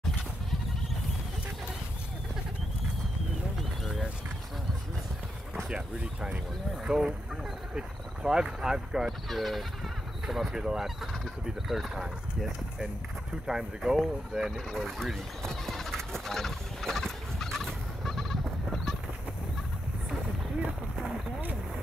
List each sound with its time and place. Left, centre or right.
3.8 s a sound: centre
5.7 s speech: centre
9.3 s speech: centre
15.4 s turkey: centre